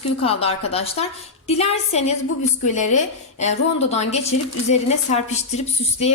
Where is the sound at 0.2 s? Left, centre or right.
Centre.